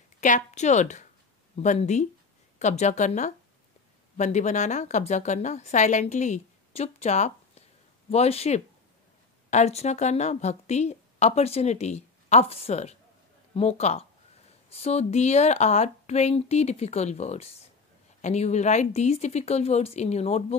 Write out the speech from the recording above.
Captured, बंदी, कब्जा करना, बंदी बनाना, कब्जा करना। साइलेंटली, चुपचाप। वर्शिप, अर्चना करना, भक्ति। अपॉर्चुनिटी, अवसर, मौका। So there are 20 difficult words and you will write these difficult words in your notebook.